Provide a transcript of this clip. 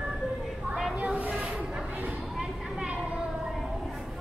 Daniel.